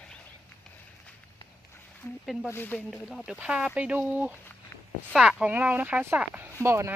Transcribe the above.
อันนี้เป็นบริเวณโดยรอบเดี๋ยวพาไปดู สระของเรานะคะสระบ่อน้ำ